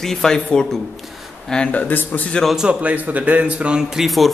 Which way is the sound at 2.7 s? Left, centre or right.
Right.